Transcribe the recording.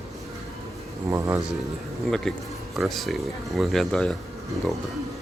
В магазині. Ну, такий красивий, виглядає добре.